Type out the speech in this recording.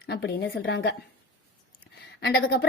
அப்படின்னு சொல்றாங்க. அண்ட் அதுக்கப்புறம்.